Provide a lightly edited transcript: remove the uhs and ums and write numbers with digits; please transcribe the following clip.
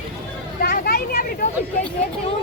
કાંઈ નહીં, આપણી ટોપી છે.